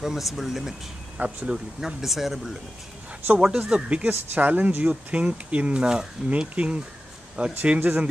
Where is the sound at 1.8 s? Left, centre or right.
Centre.